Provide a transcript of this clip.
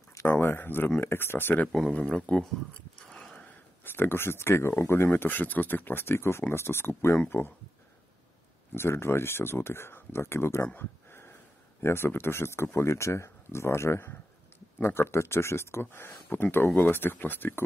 Ale zrobimy ekstra serię po nowym roku. Z tego wszystkiego. Ogolimy to wszystko z tych plastików. U nas to skupują po 0,20 zł za kilogram. Ja sobie to wszystko policzę, zważę na karteczce wszystko. Potem to ogolę z tych plastików.